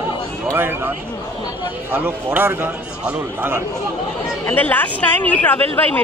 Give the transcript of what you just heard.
লড়াইয়ের গান, ভালো করার গান, ভালো লাগার গান। And the last time you traveled by